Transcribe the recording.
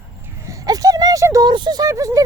Öfkeli Mert'in doğrusu sayfasında.